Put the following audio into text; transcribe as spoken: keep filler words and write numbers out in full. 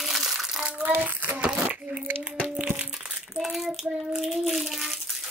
I was like you, Pepperina.